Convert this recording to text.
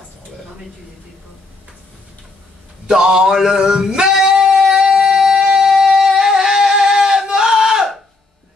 Non, mais tu les fais pas. Dans le même.